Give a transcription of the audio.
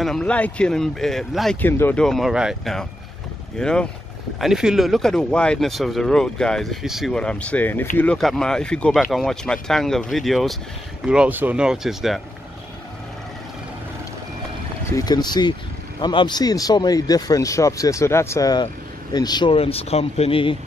I'm liking Dodoma right now, you know. And if you look at the wideness of the road, guys, if you see what I'm saying. If you look at my, if you go back and watch my Tanga videos, you'll also notice that. So you can see, I'm seeing so many different shops here. So that's a insurance company.